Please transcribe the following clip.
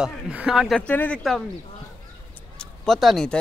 हाँ, अच्छे नहीं दिखता अपनी। पता नहीं था।